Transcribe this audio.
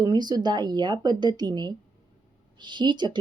तुम्हीसुद्धा या पद्धतीने ही चकली.